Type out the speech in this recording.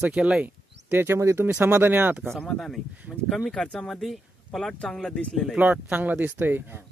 केलाय त्याच्यामध्ये तुम्ही समाधानी आहात का? समाधान आहे, म्हणजे कमी खर्चामध्ये प्लॉट चांगला दिसलेला आहे. प्लॉट चांगला दिसतोय. हा.